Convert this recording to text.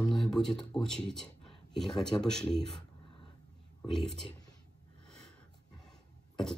Мной будет очередь или хотя бы шлейф в лифте. Это